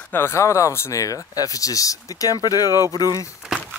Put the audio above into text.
Nou, dan gaan we, dames en heren. Eventjes de camperdeur open doen.